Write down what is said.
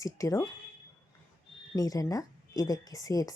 ಇಟ್ಟಿರೋ ನೀರನ್ನು ಇದಕ್ಕೆ ಸೇರಿಸಿ.